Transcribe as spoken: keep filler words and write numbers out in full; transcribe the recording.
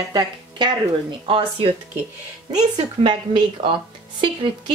Kerülni, az jött ki. Nézzük meg még a Secret.